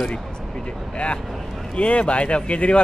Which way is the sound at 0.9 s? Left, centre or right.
Left.